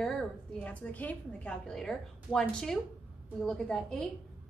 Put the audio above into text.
Or the answer that came from the calculator. 1, 2, we look at that 8.